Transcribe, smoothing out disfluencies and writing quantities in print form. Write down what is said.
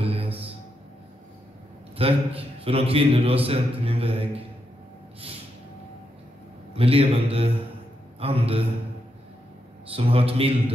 Elias. Tack för de kvinnor du har sänt i min väg. Med levande ande som har varit milda.